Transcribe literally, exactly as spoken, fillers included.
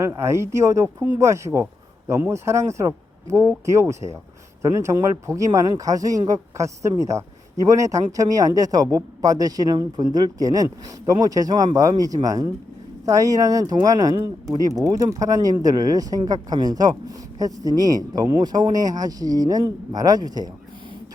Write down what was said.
아이디어도 풍부하시고 너무 사랑스럽고 귀여우세요. 저는 정말 복이 많은 가수인 것 같습니다. 이번에 당첨이 안 돼서 못 받으시는 분들께는 너무 죄송한 마음이지만 사인하는 동안은 우리 모든 파라님들을 생각하면서 했으니 너무 서운해 하시는 말아주세요.